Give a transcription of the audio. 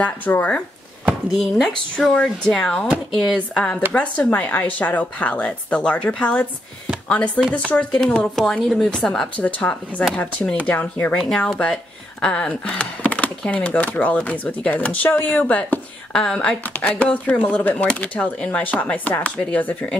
That drawer. The next drawer down is the rest of my eyeshadow palettes, the larger palettes. Honestly, this drawer is getting a little full. I need to move some up to the top because I have too many down here right now, but I can't even go through all of these with you guys and show you, but I go through them a little bit more detailed in my Shop My Stash videos if you're